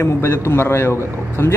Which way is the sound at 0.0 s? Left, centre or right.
Left.